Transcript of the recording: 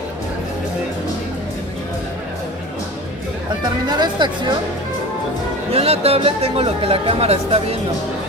Al terminar esta acción, yo en la tablet tengo lo que la cámara está viendo.